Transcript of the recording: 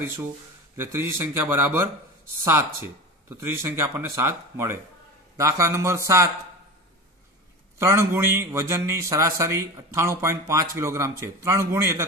કરીશું એટલે ત્રીજી સંખ્યા બરાબર 7 છે, તો ત્રીજી સંખ્યા આપણને 7 મળે. દાખલા નંબર 7, 3 ગુણી વજનની સરાસરી 98.5 કિલોગ્રામ છે. 3 ગુણી એટલે